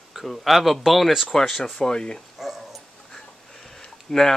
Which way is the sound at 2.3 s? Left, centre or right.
Centre.